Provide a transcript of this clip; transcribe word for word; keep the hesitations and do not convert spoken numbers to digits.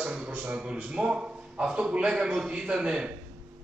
Προσανατολισμό. Αυτό που λέγαμε ότι ήταν.